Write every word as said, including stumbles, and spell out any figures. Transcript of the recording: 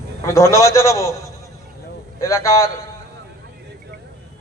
আমি ধন্যবাদ জানাবো এলাকার।